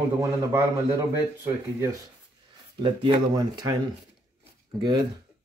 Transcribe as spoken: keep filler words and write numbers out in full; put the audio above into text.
Hold the one on the bottom a little bit so it can just let the other one tan good.